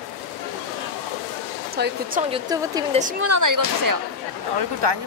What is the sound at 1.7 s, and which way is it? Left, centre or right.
Speech, right.